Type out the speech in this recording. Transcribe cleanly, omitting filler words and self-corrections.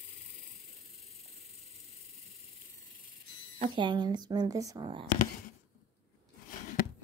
Okay, I'm going to smooth this all out.